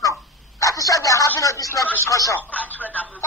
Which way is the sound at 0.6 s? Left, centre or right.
Left.